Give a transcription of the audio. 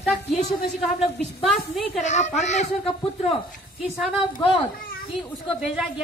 तक यीशु मसीह को हम लोग विश्वास नहीं करेगा, परमेश्वर का पुत्र कि सन ऑफ गॉड कि उसको भेजा गया।